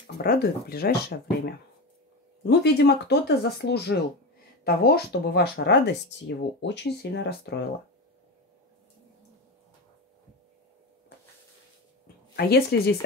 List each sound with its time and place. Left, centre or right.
0.0 s speech: left
2.4 s speech: left
12.4 s speech: left